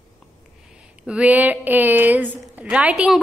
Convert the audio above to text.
Where is writing